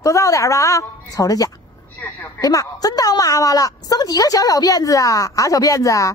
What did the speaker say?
多造点吧啊！瞅这家，哎呀妈，真当妈妈了，生几个小小辫子啊？啊，小辫子。